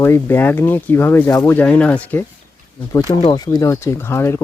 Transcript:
ওই ব্যাগ নিয়ে কিভাবে যাব জানি না আজকে, প্রচণ্ড অসুবিধা হচ্ছে, ঘাড় এরকম।